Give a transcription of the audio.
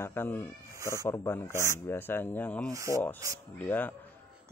Akan terkorbankan. Biasanya ngempos dia.